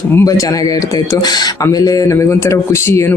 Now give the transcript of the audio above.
ತುಂಬ ಚೆನ್ನಾಗಿರ್ತಾ ಇತ್ತು. ಆಮೇಲೆ ನಮಗೊಂಥರ ಖುಷಿ ಏನು.